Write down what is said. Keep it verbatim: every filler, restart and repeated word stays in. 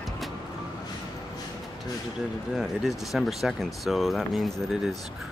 Da, da, da, da, da. It is December second, so that means that it is.